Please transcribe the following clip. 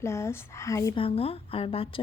Plus হাড়ি ভাঙা আর বাচ্চা।